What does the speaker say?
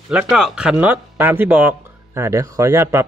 แล้วก็ขันน็อตตามที่บอกเดี๋ยวขออนุญาตปรับ